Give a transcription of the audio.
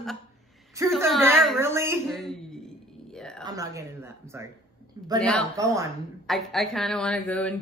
Truth or dare, really? Yeah. I'm not getting into that. I'm sorry. But no, go on. I kind of want to go and